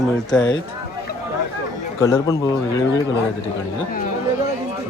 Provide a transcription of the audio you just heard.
मिळत आहेत. कलर पण वेगळे वेगळे कलर आहेत त्या ठिकाणी ना.